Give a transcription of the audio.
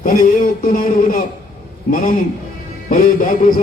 కానీ ఏ ఒక్కనాడు కూడా మనం మరి డాక్టర్.